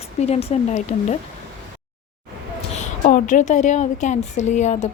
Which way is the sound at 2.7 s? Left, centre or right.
Left.